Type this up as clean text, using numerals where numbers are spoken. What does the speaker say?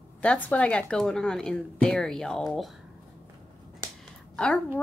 That's what I got going on in there, y'all. All